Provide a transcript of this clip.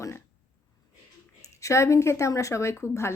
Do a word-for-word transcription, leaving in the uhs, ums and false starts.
না। সয়াবিন খেতে আমরা সবাই খুব ভালো।